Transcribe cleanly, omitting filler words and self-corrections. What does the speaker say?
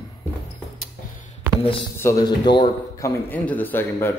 And this, so there's a door coming into the second bedroom.